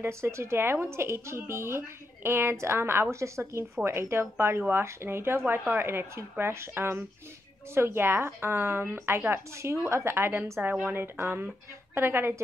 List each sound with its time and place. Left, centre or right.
0.0 s a woman's voice: right